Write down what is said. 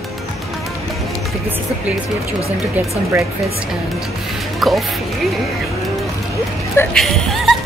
So this is a place we have chosen to get some breakfast and coffee.